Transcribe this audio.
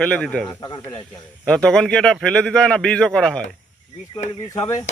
ফেলে দিতে হবে। তখন ফেলে দিতে হবে। তখন কি এটা ফেলে দিতে হয় না বীজও করা হয়? বীজ করলে বীজ হবে।